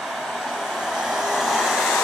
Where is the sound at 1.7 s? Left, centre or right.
Centre.